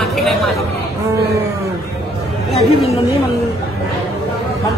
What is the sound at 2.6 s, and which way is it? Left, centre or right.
Speech, left.